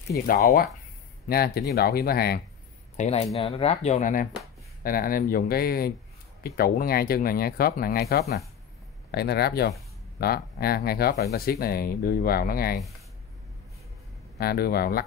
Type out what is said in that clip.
Cái nhiệt độ á nha, chỉnh nhiệt độ khi chúng ta hàng thì cái này nó ráp vô nè anh em. Đây nè, anh em dùng cái trụ nó ngay chân này nha, khớp nè, ngay khớp nè. Đây chúng ta ráp vô đó nha, ngay khớp rồi chúng ta siết này đưa vào nó ngay, đưa vào lắc.